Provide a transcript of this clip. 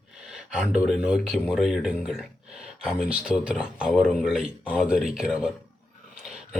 ஆண்டவரை நோக்கி முறையிடுங்கள். ஆமீன், ஸ்தோத்திரம். அவர் உங்களை ஆதரிக்கிறவர்.